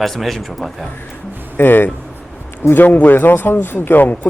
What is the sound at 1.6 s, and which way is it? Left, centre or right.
Speech, left.